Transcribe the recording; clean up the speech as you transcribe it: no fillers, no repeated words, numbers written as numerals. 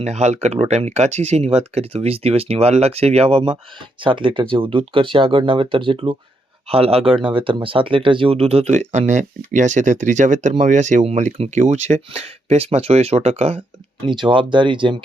અને હાલ કેટલો ટાઈમની કાચી છે એની વાત કરીએ તો 20 દિવસની વાર લાગશે વ્યાવામાં. 7 લીટર જેવું દૂધ કરશે આગળના વેતર જેટલું. હાલ આગળના વેતરમાં 7 લીટર જેવું દૂધ હતું અને વ્યાસે તે ત્રીજા વેતરમાં વ્યાસે એવું માલિકનું કહેવું છે. ભેંસમાં 100% ટકાની જવાબદારી જેમ.